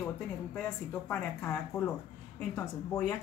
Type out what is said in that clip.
Debo tener un pedacito para cada color. Entonces voy a